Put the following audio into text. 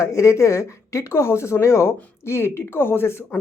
ఏదైతే టిడ్కో హౌసెస్ ఉన్నాయో ఈ టిడ్కో హౌసెస్.